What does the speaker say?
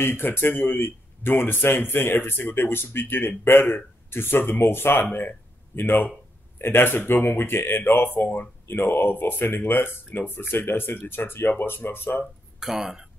Be continually doing the same thing every single day. We should be getting better to serve the Most High, man. You know, and that's a good one we can end off on, you know, of offending less, you know, forsake thy sins, return to Yahweh Shemel Shai. Con.